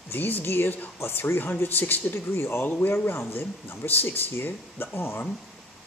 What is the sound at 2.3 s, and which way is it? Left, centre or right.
Speech, left.